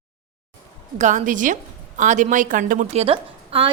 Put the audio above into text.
ഗാന്ധിജിയും ആദ്യമായി കണ്ടുമുട്ടിയത്.